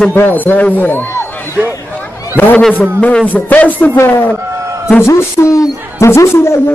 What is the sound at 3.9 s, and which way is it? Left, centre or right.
Speech, left.